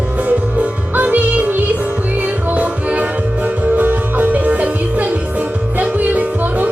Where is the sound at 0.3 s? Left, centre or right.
Right.